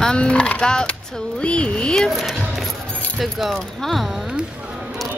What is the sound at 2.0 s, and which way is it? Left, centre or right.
Speech, centre.